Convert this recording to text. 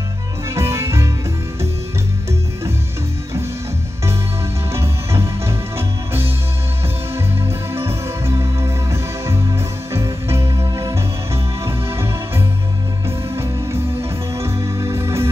(no speech)